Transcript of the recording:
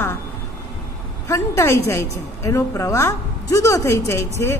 ફંટાઈ જાય છે, એનો પ્રવાહ જુદો થઈ જાય છે.